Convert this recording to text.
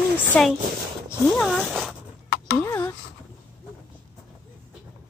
Say, here, here.